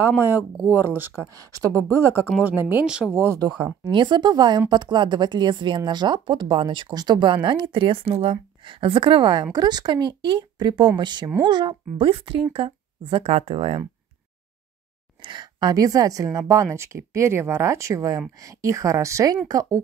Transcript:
Самое горлышко, чтобы было как можно меньше воздуха. Не забываем подкладывать лезвие ножа под баночку, чтобы она не треснула. Закрываем крышками и при помощи мужа быстренько закатываем. Обязательно баночки переворачиваем и хорошенько.